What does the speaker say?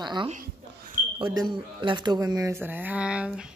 With the leftover mirrors that I have.